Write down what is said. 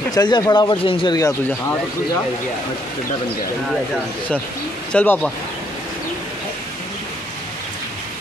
चल जा, फटाफट चेंज कर गया तुझा। हाँ, तो तू जा, मैं चड्डा बन गया। चल चल पापा।